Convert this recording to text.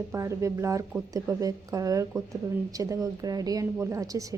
পারবে, ব্লার করতে পারবে, কালার করতে পারবে। নিচে দেখো গ্রেডিয়েন্ট বলে আছে।